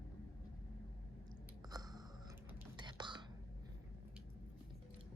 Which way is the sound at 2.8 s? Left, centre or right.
Centre.